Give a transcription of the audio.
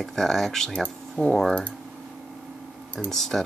Like that I actually have 4 instead